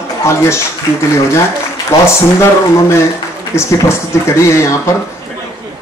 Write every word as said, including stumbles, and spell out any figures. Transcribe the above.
तालियां उनके लिए हो जाए। बहुत सुंदर उन्होंने इसकी प्रस्तुति करी है यहाँ पर।